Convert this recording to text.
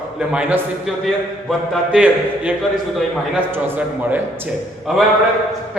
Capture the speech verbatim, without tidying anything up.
એટલે માઇનસ સિત્યોતેર વત્તા તેર એ કરીશું તો અહીં માઇનસ ચોસઠ મળે છે. હવે આપણે.